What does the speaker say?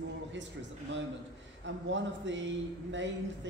Oral histories at the moment, and one of the main